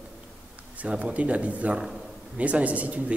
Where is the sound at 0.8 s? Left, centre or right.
Right.